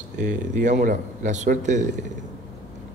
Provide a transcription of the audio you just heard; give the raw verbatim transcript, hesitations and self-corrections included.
Eh, digamos, la, la suerte de,